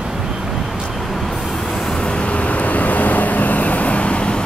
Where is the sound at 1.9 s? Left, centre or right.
Left.